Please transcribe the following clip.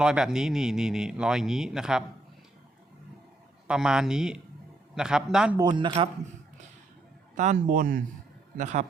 รอยแบบนี้นี่นี่นี่รอยอย่างนี้นะครับ ประมาณนี้ นะครับ ด้านบนนะครับ ด้านบน นะครับ